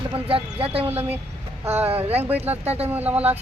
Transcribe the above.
पण ज्या ज्या टाईमला मी रँक बघितला, त्या टाईमला मला.